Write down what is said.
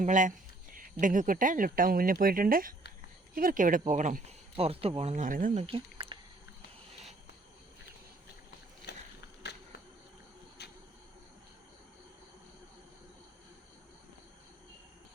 നമ്മളെ ഡെങ്കുക്കുട്ടൻ ലുട്ട മുന്നേ പോയിട്ടുണ്ട്. ഇവർക്ക് എവിടെ പോകണം? പുറത്ത് പോകണം എന്ന് പറയുന്നത് നോക്കി.